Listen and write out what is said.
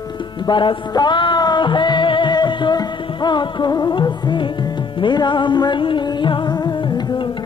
बरसता है जो आंखों से मेरा मन याद।